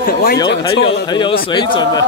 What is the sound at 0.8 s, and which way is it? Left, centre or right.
Speech, left.